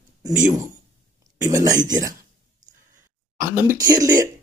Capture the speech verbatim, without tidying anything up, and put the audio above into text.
ನೀವು ನೀವೆಲ್ಲ ಇದ್ದೀರಾ. ಆ ನಂಬಿಕೆಯಲ್ಲಿ.